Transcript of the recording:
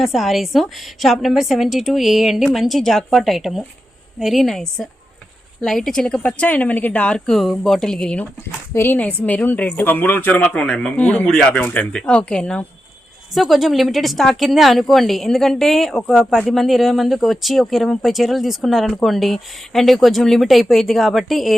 Saris, shop number 72A అండి. మంచి jackpot item, very nice. Light చిలక పచ్చ అండ్ మనకి dark bottle green, very nice maroon red. ఒక 300 చీర మాత్రం ఉన్నాయి, 3 350 ఉంటాయి అంతే. ఓకేనా? సో కొంచెం లిమిటెడ్ స్టాక్ కిందే అనుకోండి, ఎందుకంటే ఒక 10 మంది 20 మందికి వచ్చి ఒక 20-30 చీరలు తీసుకున్నారనుకోండి, అండ్ కొంచెం లిమిట్ అయిపోయింది కాబట్టి.